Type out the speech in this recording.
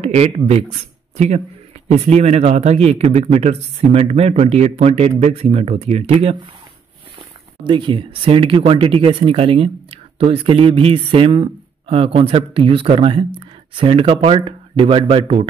Bags, ठीक है। इसलिए मैंने कहा था कि 1 cubic metre cement में 28.8 बैग सीमेंट होती है, ठीक है। अब देखिए सैंड की क्वांटिटी कैसे निकालेंगे, तो इसके लिए भी same concept use करना है। सैंड का part divide by total.